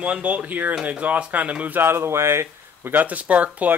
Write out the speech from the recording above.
One bolt here and the exhaust kind of moves out of the way. We got the spark plug.